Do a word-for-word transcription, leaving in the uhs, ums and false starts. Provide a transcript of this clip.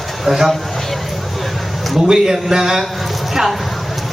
นะครับ มูวี่เอ็มนะฮะ ค่ะ